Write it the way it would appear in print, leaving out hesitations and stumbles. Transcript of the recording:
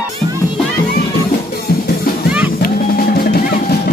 (no speech)